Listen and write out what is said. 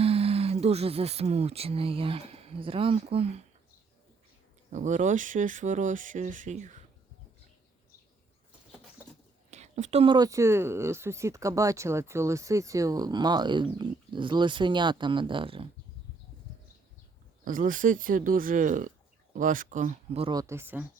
Дуже засмучена я зранку. Вирощуєш, вирощуєш їх. Ну, в тому році сусідка бачила цю лисицю з лисенятами даже. З лисицею дуже важко боротися.